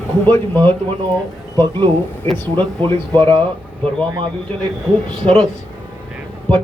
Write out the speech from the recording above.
ખૂબ જ મહત્વનો પગલું એ સુરત પોલીસ દ્વારા ભરવામાં આવ્યું છે અને ખૂબ સરસ.